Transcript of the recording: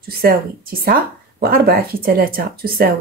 تساوي 9، و4 في 3 تساوي.